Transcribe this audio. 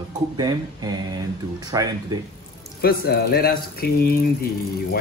Cook them and to try them today. First, let us clean the